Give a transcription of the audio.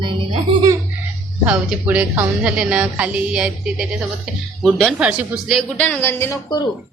खाऊचे पुढे खाऊन झाले ना, खाली आहेत ते त्याच्यासोबत. गुड्डन फरशी पुसले, गुड्डन गंदी नको करू.